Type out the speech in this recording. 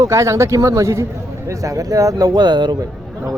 काय सांगता किंमत म्हशीची? हे सांगितले आज 90,000 रुपये.